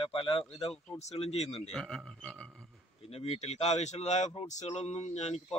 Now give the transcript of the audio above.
പലവിധ ഫ്രൂട്ട്സുകളും ചെയ്യുന്നുണ്ട്. പിന്നെ വീട്ടിലേക്ക് ആവശ്യമുള്ളതായ ഫ്രൂട്ട്സുകളൊന്നും ഞാൻ.